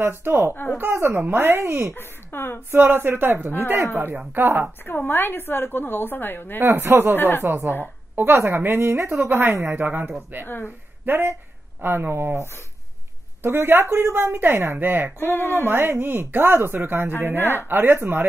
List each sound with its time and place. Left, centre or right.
0.0 s speech: right
2.0 s speech: left
2.7 s speech: right
4.8 s a woman's voice: left
6.6 s speech: right
7.2 s a woman's voice: left
8.2 s speech: right
9.7 s speech: right
10.4 s a woman's voice: left
11.1 s speech: right
15.3 s a woman's voice: left
15.6 s speech: right
17.4 s a woman's voice: left
17.6 s speech: right